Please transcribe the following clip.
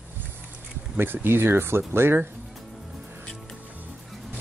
Makes it easier to flip later.